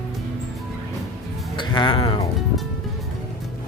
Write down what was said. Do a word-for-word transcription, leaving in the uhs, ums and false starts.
ข้าว